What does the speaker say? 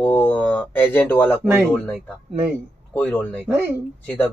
वो एजेंट वाला कोई रोल नहीं था? नहीं, कोई रोल नहीं था। नहीं। सीधा।